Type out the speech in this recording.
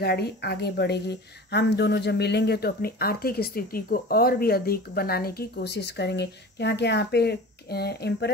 गाड़ी आगे बढ़ेगी। हम दोनों जब मिलेंगे तो अपनी आर्थिक स्थिति को और भी अधिक बनाने की कोशिश करेंगे। यहाँ पे एम्परर।